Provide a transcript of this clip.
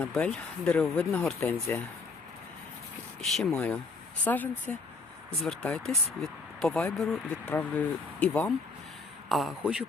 Анабель, деревовидна гортензія. Ще маю саджанці. Звертайтесь, по вайберу відправлю і вам. А хочу.